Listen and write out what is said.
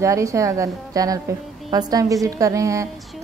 गुजारिश है, अगर चैनल पे first time visit कर रहे हैं।